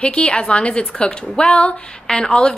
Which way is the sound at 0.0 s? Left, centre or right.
Left.